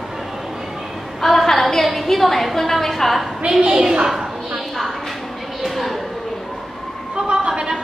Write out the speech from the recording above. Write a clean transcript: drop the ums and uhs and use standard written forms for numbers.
เอาละค่ะนักเรียนมีที่ตรงไหนให้เพื่อนนั่งไหมคะ ไม่มีค่ะ มีค่ะ ไม่มีค่ะ เข้ากองกันไปนะคะ